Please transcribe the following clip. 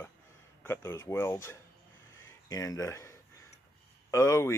cut those welds. And oh,